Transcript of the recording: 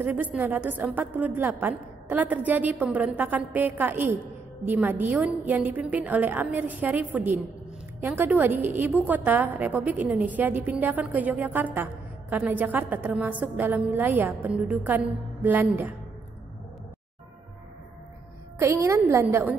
1948 telah terjadi pemberontakan PKI di Madiun yang dipimpin oleh Amir Syarifuddin. Yang kedua, di ibu kota Republik Indonesia dipindahkan ke Yogyakarta karena Jakarta termasuk dalam wilayah pendudukan Belanda. Keinginan Belanda